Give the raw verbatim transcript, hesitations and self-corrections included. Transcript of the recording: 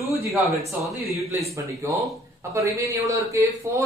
Two Zika hertz வந்து இது utilise பண்ணிக்கும். அப்ப ரிமைன் எவ்வளவு இருக்கு? ஃபோர்.